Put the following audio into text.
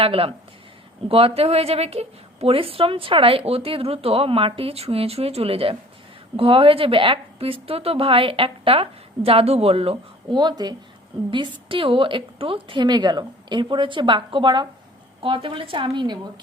লাগলাম। গতে হয়ে যাবে কি, পরিশ্রম ছাড়াই অতি দ্রুত মাটি ছুঁয়ে ছুঁয়ে চলে যায়। ঘ হয়ে যাবে এক পিস্তুত ভাই একটা জাদু বলল। ওতে বৃষ্টিও একটু থেমে গেল। এরপর হচ্ছে বাক্য বাড়াও। কতে বলেছে আমি নেব।